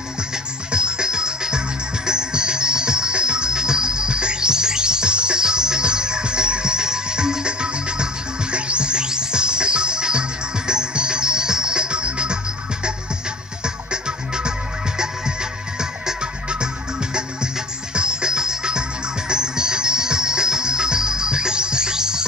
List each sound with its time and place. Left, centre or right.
0.7 s music: right
14.0 s music: right
15.8 s music: right
17.9 s music: right